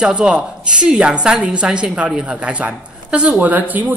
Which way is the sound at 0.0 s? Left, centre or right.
Centre.